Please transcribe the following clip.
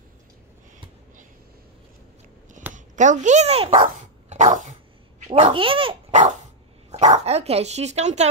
Go get it. Well, get it. Okay, she's going to throw.